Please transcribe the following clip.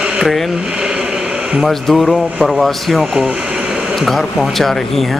Train मजदूरों प्रवासियों को घर पहुंचा रही हैं।